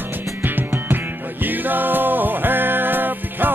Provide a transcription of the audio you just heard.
But you don't have to